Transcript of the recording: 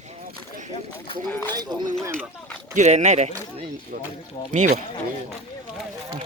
ถุงหนึ่งแม่นบ่ อยู่ในไหน มีบ่